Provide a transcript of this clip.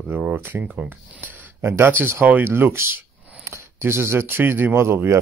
The Roaring King Kong. And that is how it looks. This is a 3D model we have.